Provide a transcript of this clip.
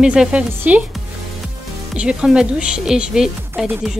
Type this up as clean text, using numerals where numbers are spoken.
Mes affaires ici. Je vais prendre ma douche et je vais aller déjeuner.